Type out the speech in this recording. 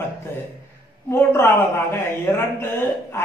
10. மூன்றாவதாக 2,